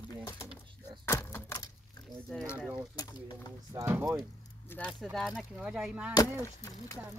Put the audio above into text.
دست درد نکنه. واجه من نوشتی.